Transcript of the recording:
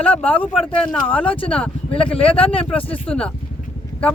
ఎలా బాగుపడతాయన్న ఆలోచన వీళ్ళకి లేదని నేను ప్రశ్నిస్తున్నా.